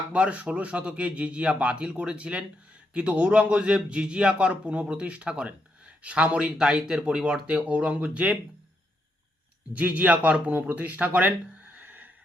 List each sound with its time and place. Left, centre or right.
0.1 s a man's voice: centre
7.4 s a man's voice: centre
9.7 s a man's voice: right
11.8 s music: right